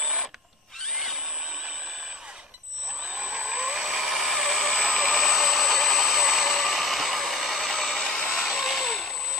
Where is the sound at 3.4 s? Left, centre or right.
Centre.